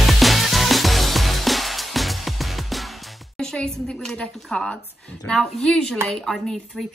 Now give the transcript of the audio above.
I'll show you something with a deck of cards. Okay. Now, usually I'd need three